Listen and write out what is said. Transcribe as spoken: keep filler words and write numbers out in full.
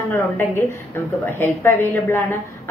ഉണ്ടെങ്കിൽ നമുക്ക് help available ആണ്.